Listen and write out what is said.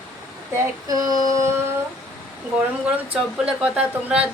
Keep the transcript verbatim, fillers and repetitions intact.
দেখো গরম গরম চপ বলে কথা, তোমরা।